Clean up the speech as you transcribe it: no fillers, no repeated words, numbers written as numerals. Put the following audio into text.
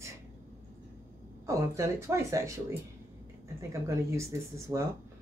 Oh, I've done it twice actually. I think I'm going to use this as well.